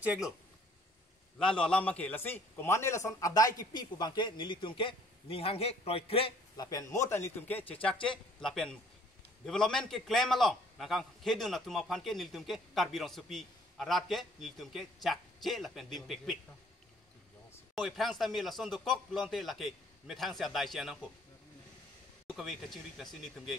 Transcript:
Cheklo. Lalo alam abangke, lasi komatne lason adai kipi pu abangke nelitum ke ning hanghe kroikre lapen mo ta nelitum ke chechakche lapen development keklem along nangkangkhedun atum aphan ke nelitum ke Karbi Rongsopi arat ke nelitum ke chakche lapen dimpekpik. Ephrang sitame lason dokok lote lake methang si adai che nangpo. Kave kachingri pensi nelitum ke.